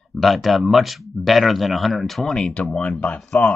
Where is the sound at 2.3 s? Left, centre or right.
Left.